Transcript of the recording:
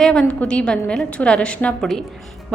ಒಂದು ಕುದಿ ಬಂದಮೇಲೆ ಚೂರು ಅರಿಶಿನ ಪುಡಿ.